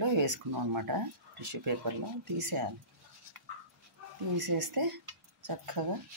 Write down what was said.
వేసుకున్నాం అనమాట. టిష్యూ పేపర్లో తీసేయాలి. తీసేస్తే చక్కగా.